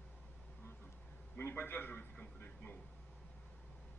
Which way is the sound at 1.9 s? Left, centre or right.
Left.